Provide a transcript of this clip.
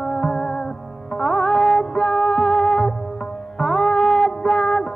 आजा आजा।